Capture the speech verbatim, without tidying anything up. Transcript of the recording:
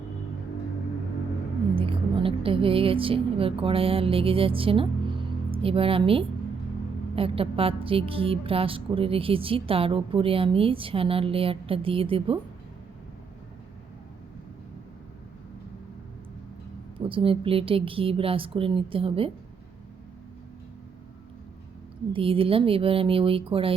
দেখুন অনেকটা হয়ে গেছে। এবার কড়াই আর লেগে যাচ্ছে না। এবার আমি একটা পাত্রে ঘি ব্রাশ করে রেখেছি, তার উপরে আমি ছানার লেয়ারটা দিয়ে দেব। প্রথমে প্লেটে ঘি ব্রাশ করে নিতে হবে, দিয়ে দিলাম। এবার আমি ওই কড়াই।